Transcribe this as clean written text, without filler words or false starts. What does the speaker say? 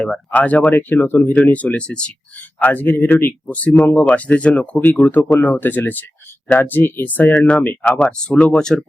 আজ আবার একটি নতুন ভিডিও নিয়ে চলে এসেছি। আজকের ভিডিওটি পশ্চিমবঙ্গবাসীদের জন্য খুবই গুরুত্বপূর্ণ হতে চলেছে। রাজ্যে এসআইআর নামে আবার 16 বছর।